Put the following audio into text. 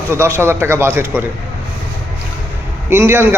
10,000 টাকা বাজেট করে। ইন্ডিয়ান।